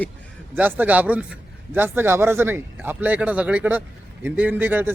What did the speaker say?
जास्त घाबरायचं नाही. आपल्या इकडं सगळीकडं हिंदी हिंदी कळते.